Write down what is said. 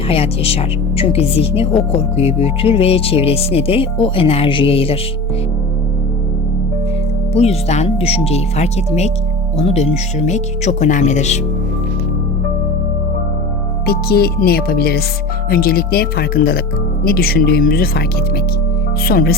Hayat yaşar. Çünkü zihni o korkuyu büyütür ve çevresine de o enerji yayılır. Bu yüzden düşünceyi fark etmek, onu dönüştürmek çok önemlidir. Peki ne yapabiliriz? Öncelikle farkındalık. Ne düşündüğümüzü fark etmek. Sonra